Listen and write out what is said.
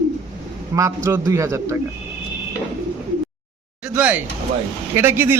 মাত্র 2000 টাকা। ভাই, ভাই। এটা কি দিলেন?